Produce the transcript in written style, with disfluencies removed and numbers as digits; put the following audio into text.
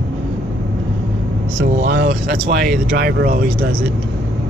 So that's why the driver always does it.